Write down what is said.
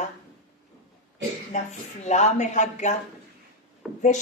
נפלה מהגג.